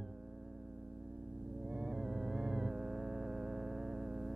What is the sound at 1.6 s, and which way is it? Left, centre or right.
Synthesizer, centre.